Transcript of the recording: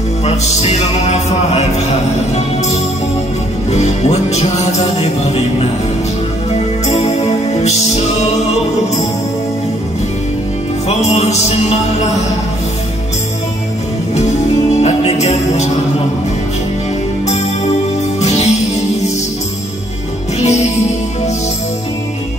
But see the life I've had would drive anybody mad. So, for once in my life, let me get what I want. Please, please.